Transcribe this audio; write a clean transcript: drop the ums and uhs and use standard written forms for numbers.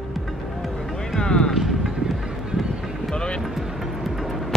Buena. Solo bien.